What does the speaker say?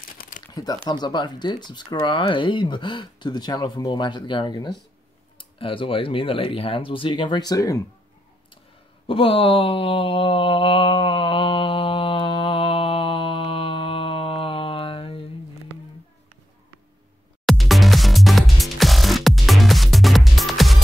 Hit that thumbs up button if you did. Subscribe to the channel for more Magic the Gathering goodness. As always, me and the Lady Hands will see you again very soon. Bye-bye.